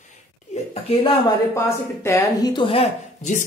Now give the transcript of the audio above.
अकेला हमारे पास एक टैन ही तो है जिस।